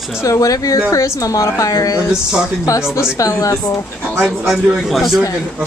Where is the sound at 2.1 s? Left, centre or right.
Centre.